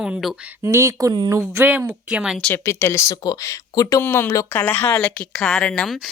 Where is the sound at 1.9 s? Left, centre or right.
Centre.